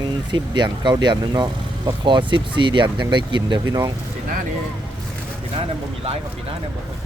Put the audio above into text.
10 เดือน 9 เดือนหนึ่งเนาะ ปลาค่อ 14 เดือนจั่งได้กินเด้อพี่น้อง ปีหน้านี้ ปีหน้าเนี่ยบ่มีหลายครับ ปีหน้าเนี่ยบ่